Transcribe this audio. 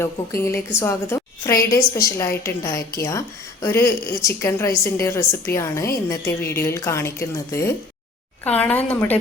കുക്കിങ്ങിലേക്ക് സ്വാഗതം. ഫ്രൈഡേ സ്പെഷ്യലായിട്ടുണ്ടാക്കിയ ഒരു ചിക്കൻ റൈസിന്റെ റെസിപ്പിയാണ് ഇന്നത്തെ വീഡിയോയിൽ കാണിക്കുന്നത്. കാണാൻ നമ്മുടെ